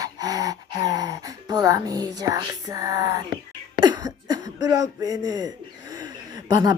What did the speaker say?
He he, bulamayacaksın. Bırak beni. Bana.